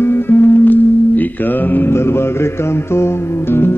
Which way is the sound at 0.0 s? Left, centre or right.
Left.